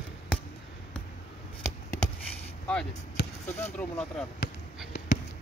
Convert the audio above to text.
Haideți, să dăm drumul la treabă.